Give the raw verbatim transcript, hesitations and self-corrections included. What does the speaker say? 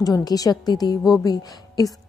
जो उनकी शक्ति थी वो भी इस।